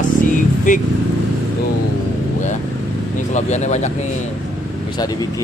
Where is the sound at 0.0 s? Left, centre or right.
Left.